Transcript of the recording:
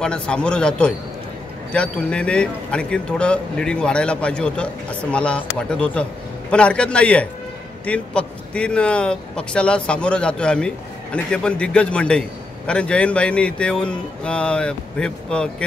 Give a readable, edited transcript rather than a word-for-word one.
लोकांना सामोरं जातोय त्या तुलनेने आणखीन थोडं लिडिंग वाढायला पाहिजे होतं असं मला वाटत होतं, पण हरकत नाही आहे. तीन पक्षाला सामोरं जातोय आम्ही आणि ते पण दिग्गज मंडळी, कारण जयंतभाईंनी इथे येऊन हे केलं.